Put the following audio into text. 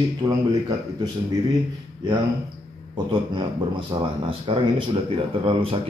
Tulang belikat itu sendiri yang ototnya bermasalah. Nah, sekarang ini sudah tidak terlalu sakit.